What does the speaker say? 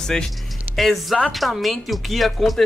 Vocês exatamente o que aconteceu.